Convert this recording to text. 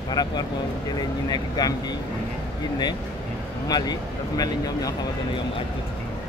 Par rapport boo jëlee ñi nekk Gambie, Guinée, Mali, dafa mel ni ñoom ñoo xaw a gën a yomb aj tuuti.